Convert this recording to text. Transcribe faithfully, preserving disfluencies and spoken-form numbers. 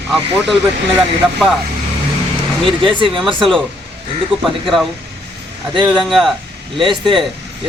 ఆ ఫోటోలు పెట్టుకునేదానికి తప్ప మీరు చేసే విమర్శలు ఎందుకు పనికిరావు. అదేవిధంగా లేస్తే.